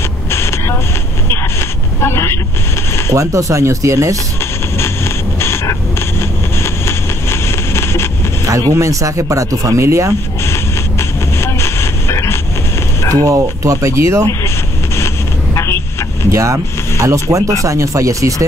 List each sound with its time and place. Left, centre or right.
0.3 s vehicle: left
2.0 s vehicle: left
3.1 s speech: right
4.7 s a sound: left
8.5 s speech: right
10.4 s train: left
13.1 s speech: right
15.5 s vehicle: left
16.3 s speech: right